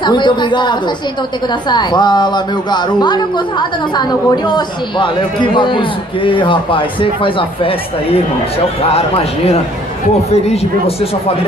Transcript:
Muito obrigado. 写真撮ってください。 Fala, meu garoto. マルコス畑野さんのご両親。 Valeu, que bagunça o quê, rapaz? Você faz a festa aí, irmão. Você é o cara, imagina. Pô, feliz de ver você e sua família.